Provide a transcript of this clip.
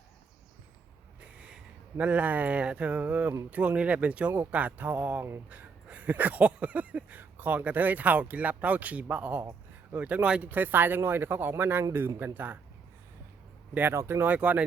นั่นแหละเธอ ช่วงนี้แหละเป็นช่วงโอกาสทอง ของกระเทยเฒ่ากินรับเท่าขี่บ่ออก เออ จักหน่อยสายๆ จักหน่อยเดี๋ยวเขาก็ออกมานั่งดื่มกันจ้า แดดออกจักหน่อยก่อน